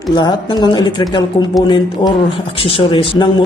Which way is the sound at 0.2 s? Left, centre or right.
Centre.